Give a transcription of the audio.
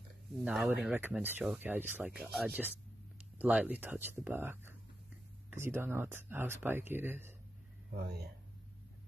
No, I wouldn't recommend stroking. I just lightly touch the back because you don't know how spiky it is. Oh yeah.